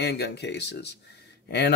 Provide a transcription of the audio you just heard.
Handgun cases. And